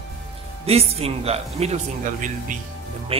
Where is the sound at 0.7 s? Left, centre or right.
Centre.